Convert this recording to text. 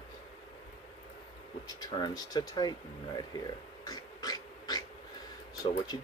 which turns to tighten right here. So what you